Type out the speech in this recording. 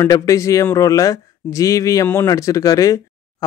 Deputy CM ரோலில் ஜிவிஎம்மும் நடிச்சிருக்காரு.